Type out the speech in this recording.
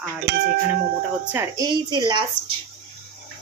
আর এই যে এখানে মোমোটা হচ্ছে, আর এই যে লাস্ট।